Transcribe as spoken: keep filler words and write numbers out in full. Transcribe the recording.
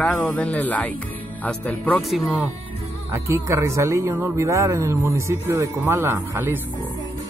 Denle like. Hasta el próximo. Aquí Carrizalillo, no olvidar, en el municipio de Comala, Jalisco.